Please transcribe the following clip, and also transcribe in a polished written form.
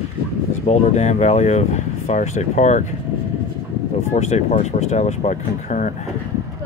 This Boulder Dam Valley of Fire State Park. The four state parks were established by concurrent.